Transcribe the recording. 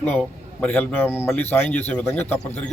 లో మరి హెల్ప్ మళ్ళీ సాయం చేసే విధంగా తప్పనిసరిగా.